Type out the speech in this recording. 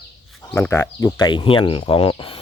มันก็อยู่ไกลเฮียนของ